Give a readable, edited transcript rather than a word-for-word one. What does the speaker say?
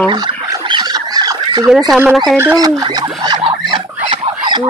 Sige na, sama na kayo doon.